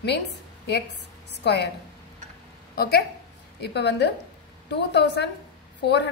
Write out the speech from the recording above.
Means x square. Okay, இப்போ வந்து 2400.